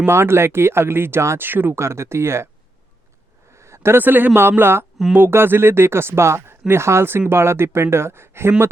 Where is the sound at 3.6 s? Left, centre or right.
Right.